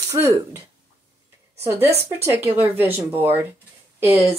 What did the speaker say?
Food. So this particular vision board is